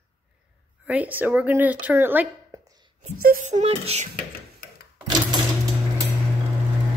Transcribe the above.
Right, so we're gonna turn it like this much.